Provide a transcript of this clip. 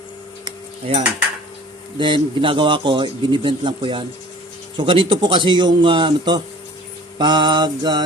Ayan. Then, ginagawa ko, binibent lang po yan. So, ganito po kasi yung ano to, pag